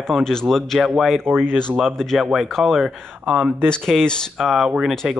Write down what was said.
iPhone just look jet white, or you just love the jet white color, this case, we're going to take a